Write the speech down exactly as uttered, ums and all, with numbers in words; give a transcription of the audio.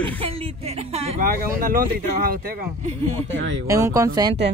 Literal. Yo trabajo en una laundry y trabajaba usted, como. En un call center.